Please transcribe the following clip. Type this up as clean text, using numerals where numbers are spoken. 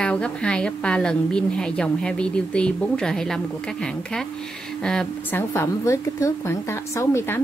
Cao gấp 2 gấp 3 lần pin dòng Heavy Duty 4R25 của các hãng khác. Sản phẩm với kích thước khoảng 68.